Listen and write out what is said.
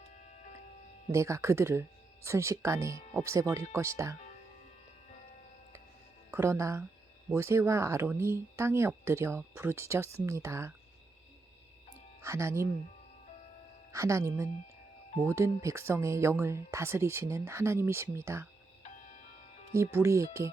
내가 그들을 순식간에 없애버릴 것이다. 그러나 모세와 아론이 땅에 엎드려 부르짖었습니다. 하나님, 하나님은 모든 백성의 영을 다스리시는 하나님이십니다. 이 무리에게